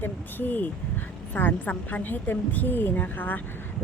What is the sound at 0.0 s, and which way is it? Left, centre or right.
Speech, left.